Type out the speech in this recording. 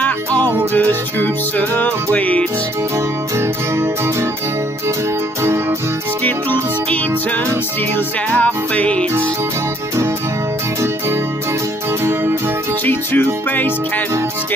Orders, troops await. Skittles eaten seals our fate. G2 base camp.